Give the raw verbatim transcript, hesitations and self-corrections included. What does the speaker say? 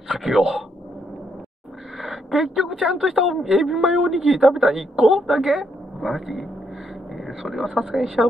酒を。結局ちゃんとしたエビマヨおにぎり食べたいっこだけ？マジ？えー、それはさすがにしゃ